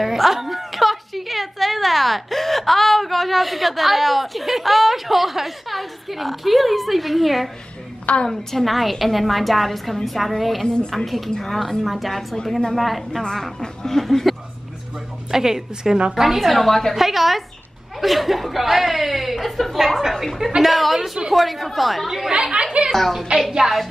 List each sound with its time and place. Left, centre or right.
0.0 s a woman's voice: centre
12.4 s speech: centre
12.7 s a woman's voice: centre
13.2 s speech: centre
14.3 s a sound: centre
15.3 s a woman's voice: centre
16.9 s a woman's voice: centre
22.3 s speech: right
22.9 s a woman's voice: centre